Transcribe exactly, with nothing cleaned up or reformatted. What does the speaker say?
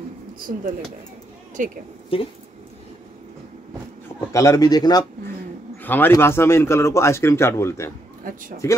सुंदर लग रहा है। ठीक है। ठीक है, और कलर भी देखना आप, हमारी भाषा में इन कलरों को ice cream chart बोलते हैं। अच्छा। ठीक है।